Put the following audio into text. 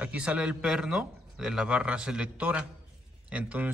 Aquí sale el perno de la barra selectora. Entonces